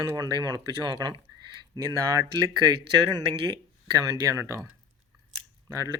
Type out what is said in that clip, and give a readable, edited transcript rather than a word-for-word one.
ഒന്ന് കൊണ്ടുപോയി മുളപ്പിച്ച് നോക്കണം. ഇനി നാട്ടിൽ കഴിച്ചവരുണ്ടെങ്കിൽ കമൻറ്റ് ചെയ്യണം കേട്ടോ. നാട്ടിൽ.